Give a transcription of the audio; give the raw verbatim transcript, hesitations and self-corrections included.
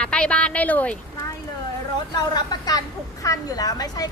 ใกล้บ้านได้เลย ได้เลย รถเรารับประกันทุกคันอยู่แล้วไม่ใช่